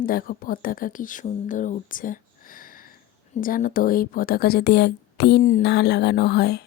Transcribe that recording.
দেখো পতাকা কি সুন্দর উঠছে। জানো তো, এই পতাকা যদি একদিন না লাগানো হয়।